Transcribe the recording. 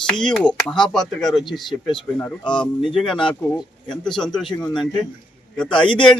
CEO Mahapatra గారు వచ్చి చెప్పేసిపోయినారు. నిజంగా నాకు ఎంత సంతోషంగా ఉందంటే గత 5 ఏళ్ళ.